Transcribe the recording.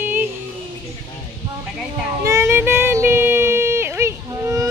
Nelly, Nelly! Uy!